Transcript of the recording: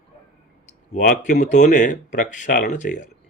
వాక్యముతోనే ప్రక్షాళన చేయాలి.